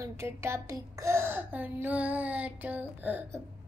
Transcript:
Tetapi.